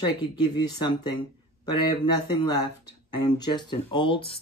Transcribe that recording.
I could give you something, but I have nothing left. I am just an old